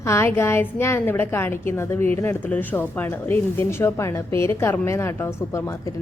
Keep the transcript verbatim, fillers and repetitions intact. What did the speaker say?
Hi guys, ഞാൻ ഇന്നിവിടെ കാണിക്കുന്നത് വീടിനടുത്തുള്ളൊരു ഷോപ്പാണ്. ഒരു ഇന്ത്യൻ ഷോപ്പാണ്. പേര് കർമ്മേന്നാട്ടോ സൂപ്പർ മാർക്കറ്റിന്റെ.